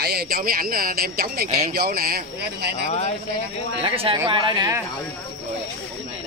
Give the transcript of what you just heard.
Cho mấy ảnh đem chống đem kèm vô nè. Lấy cái xe qua đây nè.